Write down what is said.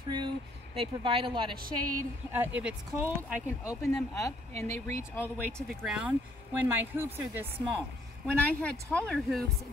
Through. They provide a lot of shade. If it's cold, I can open them up and they reach all the way to the ground when my hoops are this small. When I had taller hoops,